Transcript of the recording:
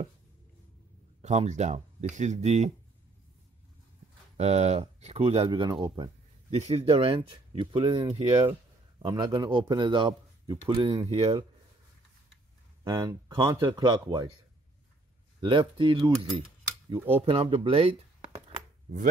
comes down. This is the screw that we're going to open. This is the wrench. You put it in here. I'm not going to open it up. You put it in here and counterclockwise. Lefty, loosey. You open up the blade.